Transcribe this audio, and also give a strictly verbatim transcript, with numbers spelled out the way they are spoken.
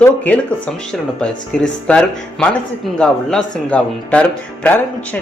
కీలక సమస్యలను పరిష్కరిస్తారు. మానసికంగా ఉల్లాసంగా ఉంటారు. ప్రారంభించిన.